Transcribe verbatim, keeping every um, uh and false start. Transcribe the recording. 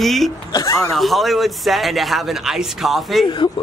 On a Hollywood set and to have an iced coffee.